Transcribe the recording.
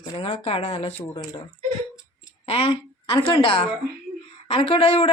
നിങ്ങളൊക്കെ അവിടെ നല്ല ചൂടുണ്ടോ? അനക്കുണ്ടോ? അനക്കുണ്ടോ ചൂട്?